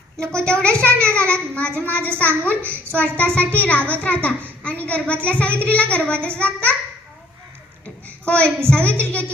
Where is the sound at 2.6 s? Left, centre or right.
Right.